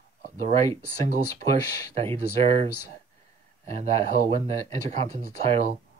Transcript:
the right singles push that he deserves, and that he'll win the Intercontinental title.